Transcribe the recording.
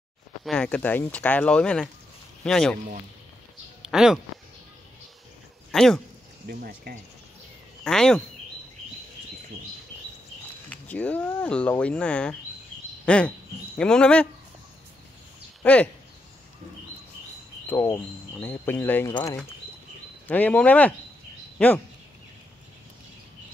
ម៉ែគិតតែអញឆ្កែលយមែនណាញ៉ាញូ អញអញ ឌឺម៉ែឆ្កែ អញជឿលយណាហេងមុំនេះមែនអេចូលអានេះពេញលេងម្ដងនេះងមុំនេះមែនញូ។